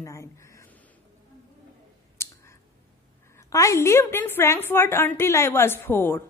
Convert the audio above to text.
I lived in Frankfurt until I was 4.